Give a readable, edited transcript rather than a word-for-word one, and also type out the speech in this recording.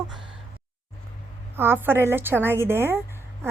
Offer ಎಲ್ಲ ಚೆನ್ನಾಗಿದೆ.